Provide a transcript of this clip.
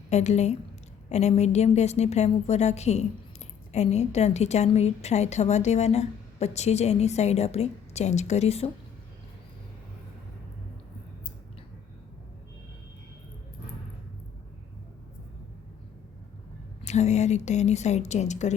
એટલે એને મીડિયમ ગેસની ફ્લેમ ઉપર રાખી એને 3થી 4 મિનિટ ફ્રાય થવા દેવાના, પછી જ એની સાઈડ આપણે ચેન્જ કરીશું. હવે આ રીતે એની સાઈડ ચેન્જ કરી.